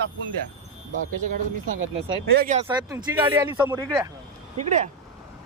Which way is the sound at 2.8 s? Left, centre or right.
Centre.